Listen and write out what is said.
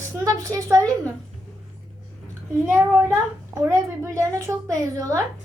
Aslında bir şey söyleyeyim mi? Nero'yla oraya birbirlerine çok benziyorlar.